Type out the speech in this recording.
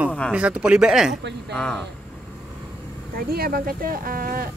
Ni satu polybag eh? Oh, polybag. Ha. Tadi abang kata.